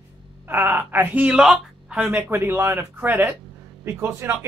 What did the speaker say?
A HELOC, home equity line of credit, because, you know,